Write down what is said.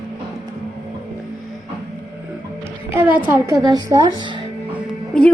Evet arkadaşlar.